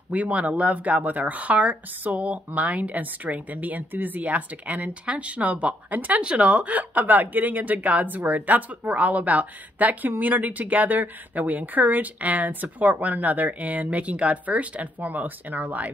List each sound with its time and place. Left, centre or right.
0.1 s a woman's voice: right